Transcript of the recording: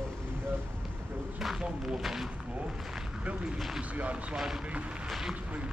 There were two long wards on each floor. The building you can see either side of me, each wing.